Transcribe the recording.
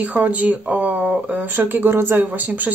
Chodzi o wszelkiego rodzaju właśnie